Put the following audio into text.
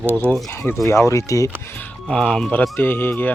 ಇದು ಯಾವ ರೀತಿ ಬರುತ್ತೆ, ಹೇಗೆ.